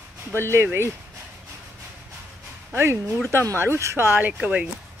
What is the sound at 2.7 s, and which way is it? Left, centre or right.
Speech, right.